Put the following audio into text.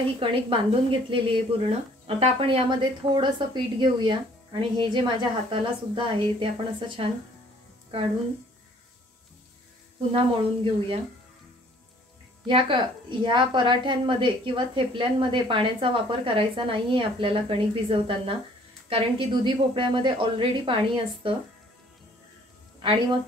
ही कणिक बांधून घेतलेली आहे पूर्ण. आता आपण यामध्ये थोडंसं पीठ घेऊया आणि हे जे माझ्या हाताला सुद्धा आहे ते आपण असं छान काढून पुन्हा मळून घेऊया. ह्या पराठ्यांमध्ये किंवा थेपल्यांमध्ये पाण्याचा वापर करायचा नाही आहे आपल्याला कणिक भिजवताना, कारण की दुधी भोपळ्यामध्ये ऑलरेडी पाणी असतं आणि मग.